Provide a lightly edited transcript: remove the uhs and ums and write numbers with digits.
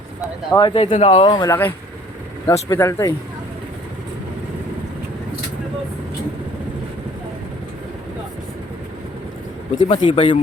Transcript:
Oh, ito na, oh, malaki. Na hospital to eh. Buti matibay yung